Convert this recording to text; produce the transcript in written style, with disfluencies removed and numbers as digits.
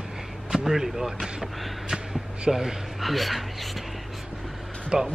Really nice. So, yeah. But